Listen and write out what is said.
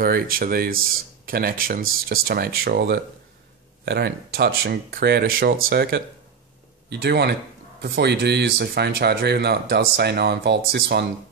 Each of these connections just to make sure that they don't touch and create a short circuit. You do want to, before you do use the phone charger, even though it does say 9 volts, this one